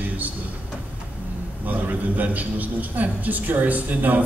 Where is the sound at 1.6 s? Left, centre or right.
Right.